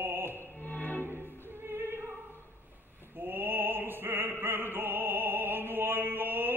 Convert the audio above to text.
Forse il perdono.